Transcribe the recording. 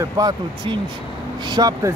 4, 5, 7.